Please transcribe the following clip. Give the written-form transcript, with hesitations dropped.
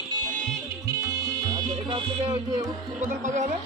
আচ্ছা, এটা হচ্ছে গিয়ে ওই যে উদ্বোধন কবে হবে?